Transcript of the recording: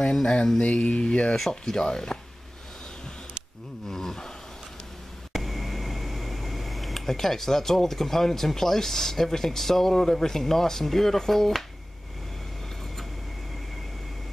And the Schottky diode. Okay, so that's all of the components in place. Everything's soldered, everything nice and beautiful.